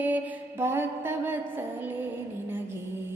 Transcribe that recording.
ಭಕ್ತವತ್ಸಲೆ ನಿನಗೆ.